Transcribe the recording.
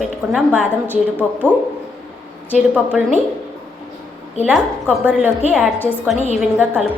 పెట్టుకున్న బాదం జీడిపప్పులని ఇలా కొబ్బరిలోకి యాడ్ చేసుకొని ఈవెన్గా.